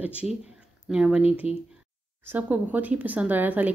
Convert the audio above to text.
अच्छी बनी थी, सबको बहुत ही पसंद आया था।